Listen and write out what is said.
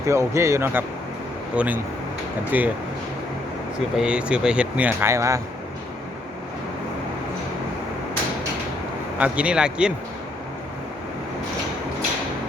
ถือโอเคอยู่เนาะครับ ตัวหนึ่งกันซื้อไปเฮ็ดเนื้อขายมา เอากินนี่ล่ะกิน